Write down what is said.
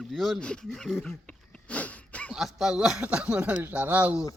Video নি। আস্তা উয়া, আস্তা মানে সারা ও।